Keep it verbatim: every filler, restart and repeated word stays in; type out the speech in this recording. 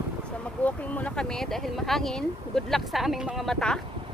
So mag-walking muna kami dahil mahangin. Good luck sa aming mga mata.